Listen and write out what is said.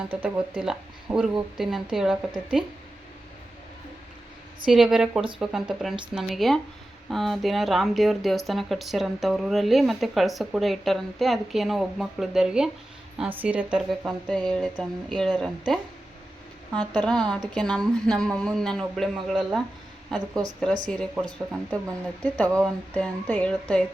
ಅಂತ ಗೊತ್ತಿಲ್ಲ. ಊರಿಗೆ ಹೋಗ್ತೀನಿ ಅಂತ ಹೇಳಕತ್ತೈತಿ. ಸೀರೆ ಬೇರೆ ಕೊಡಿಸ್ಬೇಕಂತ ಫ್ರೆಂಡ್ಸ್ ನಮಗೆ. ದಿನ ರಾಮದೇವ್ರ ದೇವಸ್ಥಾನ ಕಟ್ಸ್ಯಾರಂತ ಅವ್ರ ಊರಲ್ಲಿ, ಮತ್ತು ಕಳಸ ಕೂಡ ಇಟ್ಟಾರಂತೆ. ಅದಕ್ಕೇನೋ ಒಬ್ಬ ಮಕ್ಳಿದ್ದವ್ರಿಗೆ ಸೀರೆ ತರಬೇಕಂತ ಹೇಳಿ ಹೇಳ್ಯಾರಂತೆ. ಆ ಥರ ಅದಕ್ಕೆ ನಮ್ಮಮ್ಮಂಗೆ ನಾನು ಒಬ್ಬಳೇ ಮಗಳಲ್ಲ, ಅದಕ್ಕೋಸ್ಕರ ಸೀರೆ ಕೊಡಿಸ್ಬೇಕಂತ ಬಂದೈತಿ, ತಗೋವಂತೆ ಅಂತ ಹೇಳ್ತಾ.